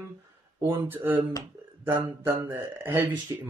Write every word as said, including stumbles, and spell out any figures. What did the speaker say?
Und ähm, dann, dann äh, helfe ich dir immer.